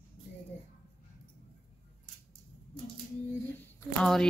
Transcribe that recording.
और।